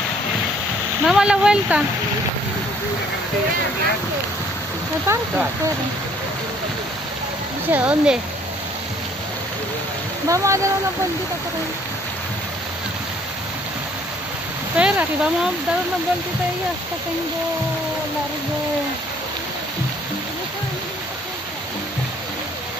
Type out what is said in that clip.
Vamos a la vuelta. Al parque, fuera. No sé dónde. Vamos a dar una vueltita por ahí. Espera, que vamos a dar una vueltita ahí hasta tengo largo.